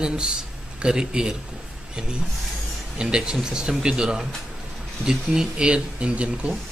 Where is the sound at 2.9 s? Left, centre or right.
Centre.